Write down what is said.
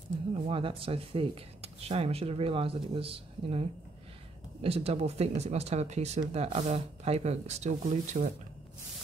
I don't know why that's so thick. Shame, I should have realised that it was, you know, it's a double thickness. It must have a piece of that other paper still glued to it.